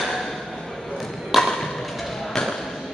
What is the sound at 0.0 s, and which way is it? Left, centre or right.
Ping, centre.